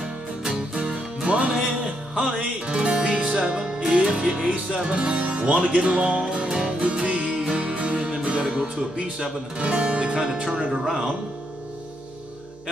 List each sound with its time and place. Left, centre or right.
0.5 s music: right
1.5 s music: centre
2.6 s music: right
4.5 s speech: right
5.9 s music: right
8.2 s speech: right; by 11.1 s centre